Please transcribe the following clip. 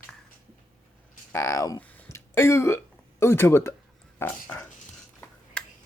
아, 아이고, 잡았다. 아.